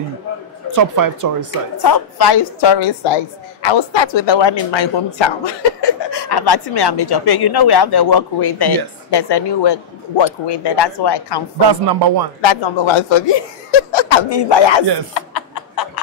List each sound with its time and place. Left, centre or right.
0.7 s speech: right
1.8 s a woman's voice: left
11.7 s speech: right
12.4 s speech: left
15.5 s a sound: left